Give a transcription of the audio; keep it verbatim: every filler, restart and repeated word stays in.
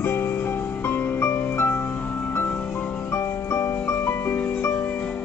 (no speech)